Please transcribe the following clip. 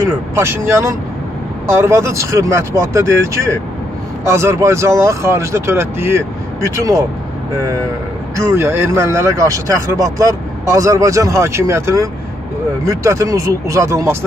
Günü Paşinyanın arvadı çıxır mətbuatda deyir ki, Azərbaycanın xaricdə törətdiyi bütün o güya ermənilərə qarşı təxribatlar Azərbaycan hakimiyyətinin müddətinin uzadılmasına.